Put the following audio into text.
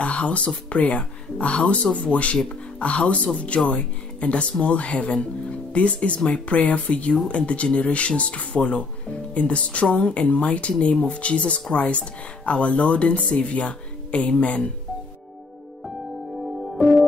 A house of prayer, a house of worship, a house of joy, and a small heaven. This is my prayer for you and the generations to follow. In the strong and mighty name of Jesus Christ, our Lord and Savior. Amen.